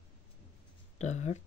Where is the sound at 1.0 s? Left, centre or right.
Left.